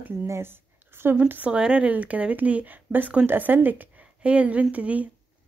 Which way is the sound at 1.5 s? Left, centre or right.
Right.